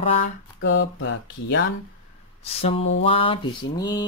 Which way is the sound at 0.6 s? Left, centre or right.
Left.